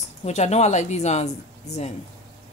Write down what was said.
Which I know I like these on Zen.